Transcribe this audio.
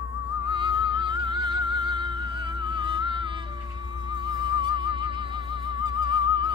(no speech)